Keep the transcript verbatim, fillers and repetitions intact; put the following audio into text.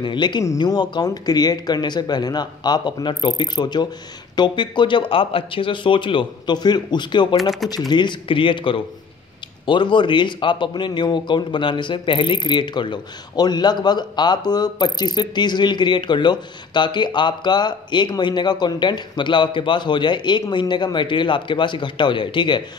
लेकिन new account create करने से पहले ना आप अपना टॉपिक सोचो। टॉपिक को जब आप अच्छे से सोच लो तो फिर उसके ऊपर ना कुछ रील्स क्रिएट करो और वो रील्स आप अपने न्यू अकाउंट बनाने से पहले ही क्रिएट कर लो और लगभग आप पच्चीस से तीस रील क्रिएट कर लो ताकि आपका एक महीने का कंटेंट मतलब आपके पास हो जाए, एक महीने का मटेरियल आपके पास इकट्ठा हो जाए, ठीक है।